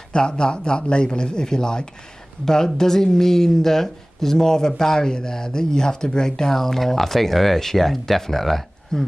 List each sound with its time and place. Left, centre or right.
0.1 s a man's voice: centre